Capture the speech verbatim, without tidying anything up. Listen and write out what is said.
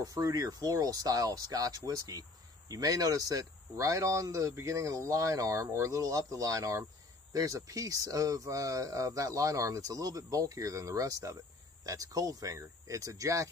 Fruity or floral style of Scotch whiskey, you may notice that right on the beginning of the lyne arm, or a little up the lyne arm, there's a piece of, uh, of that lyne arm that's a little bit bulkier than the rest of it. That's cold finger. It's a jack.